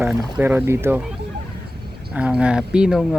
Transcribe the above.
Ano, pero dito ang pinong.